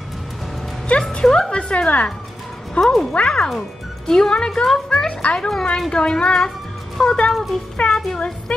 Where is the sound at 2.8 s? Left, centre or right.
Centre.